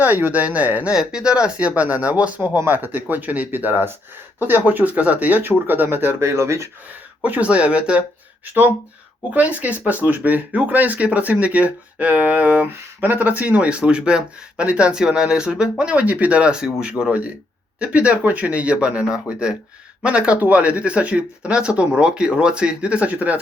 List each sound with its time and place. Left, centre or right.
0.0 s speech: right
7.2 s speech: centre
9.3 s speech: centre